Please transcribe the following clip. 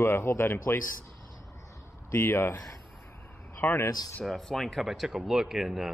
Hold that in place. The harness, FlyingCub, I took a look and